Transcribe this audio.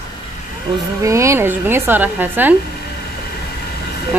وزوين، عجبني صراحة.